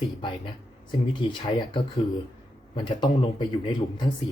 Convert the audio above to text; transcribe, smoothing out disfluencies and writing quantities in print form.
4 ใบนะ ซึ่งวิธีใช้ก็คือมันจะต้องลงไปอยู่ในหลุมทั้ง 4